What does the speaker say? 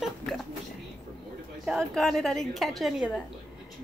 Doggone it, I didn't catch any of that.